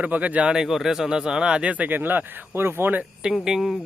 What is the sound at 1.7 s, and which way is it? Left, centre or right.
Speech, right.